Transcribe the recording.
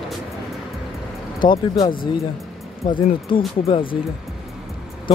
Top Brasília, fazendo tour por Brasília.